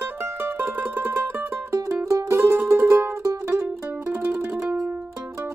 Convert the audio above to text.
(no speech)